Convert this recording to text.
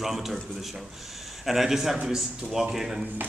Dramaturg for the show. And I just happened to walk in and